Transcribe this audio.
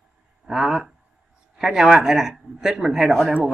Đó, khác nhau à. Đây nè, text mình thay đổi để mọi.